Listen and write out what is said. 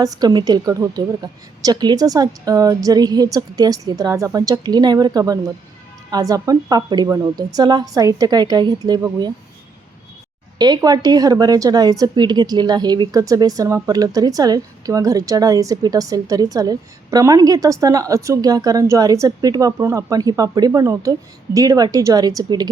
कमी तेलकट होतोय बरं का. चकलीचं जरी हे चकती असली तर आज आपण चकली नाही बरं का बनवत, आज आपण पापडी बनवतोय. चला साहित्य काय काय घेतलंय बघूया. एक वाटी हरभऱ्याच्या डाळीचं पीठ घेतलेलं आहे. विकतचं बेसन वापरलं तरी चालेल किंवा घरच्या डाळीचं पीठ असेल तरी चालेल. प्रमाण घेत असताना अचूक घ्या, कारण ज्वारीचं पीठ वापरून आपण ही पापडी बनवतोय. 1.5 वाटी ज्वारीचं पीठ.